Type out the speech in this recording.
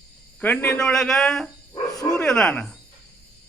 ಕಣ್ಣಿನೊಳಗ ಸೂರ್ಯದಾನ.